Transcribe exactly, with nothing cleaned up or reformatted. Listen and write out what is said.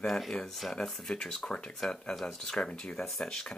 That is, uh, that's the vitreous cortex. That, as I was describing to you, that's that kind